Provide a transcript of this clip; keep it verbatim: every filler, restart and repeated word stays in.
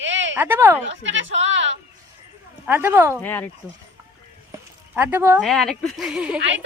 আর দেবো, আর দেবো, হ্যাঁ, আর একটু। আর দেবো। হ্যাঁ, আর একটু।